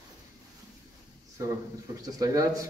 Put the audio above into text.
So it works just like that.